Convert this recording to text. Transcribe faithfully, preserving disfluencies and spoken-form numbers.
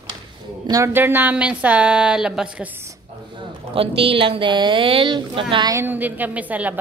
In-order namin sa labas kasi konti lang dahil kakain din kami sa labas.